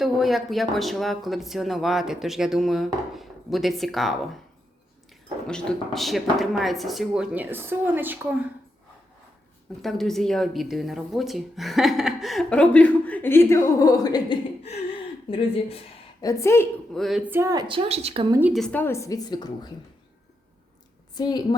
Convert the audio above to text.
Того, як я почала колекціонувати, тож я думаю, буде цікаво. Може, тут ще потримається сьогодні сонечко. Так, друзі, я обідаю на роботі. Роблю відеоогляди. Друзі, ця чашечка мені дісталась від свекрухи. Цей